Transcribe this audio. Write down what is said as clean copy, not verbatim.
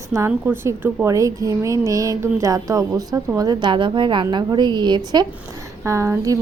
স্নান করছি একটু পরেই, ঘেমে নেয়ে একদম যাতা অবস্থা। তোমাদের দাদাভাই রান্নাঘরে গিয়েছে ডিম।